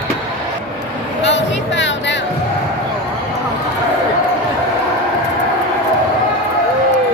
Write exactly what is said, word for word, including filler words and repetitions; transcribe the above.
Oh, he fouled out.